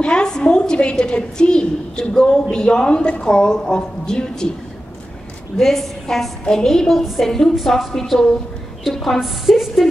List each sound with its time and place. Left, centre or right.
0.0 s a woman's voice: centre
5.6 s a woman's voice: centre
7.0 s a woman's voice: centre
7.2 s a woman's voice: centre